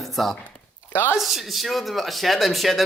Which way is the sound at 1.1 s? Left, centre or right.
Centre.